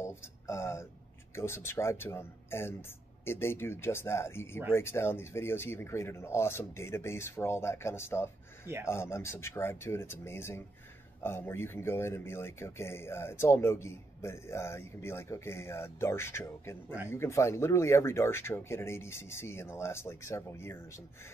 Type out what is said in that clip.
Go subscribe to him. And they do just that. He breaks down these videos. He even created an awesome database for all that kind of stuff. Yeah. I'm subscribed to it. It's amazing. Where you can go in and be like, okay, it's all Nogi, but you can be like, okay, Darsh choke. And you can find literally every Darsh choke hit at ADCC in the last like several years. And